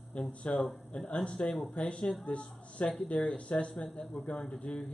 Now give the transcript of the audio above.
And so an unstable patient, this secondary assessment that we're going to do.